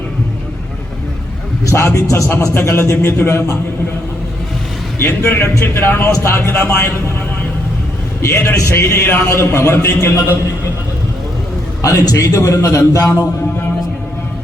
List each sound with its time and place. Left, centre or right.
1.6 s a man's voice: left
4.9 s a man's voice: left
8.2 s a man's voice: left
11.8 s a man's voice: left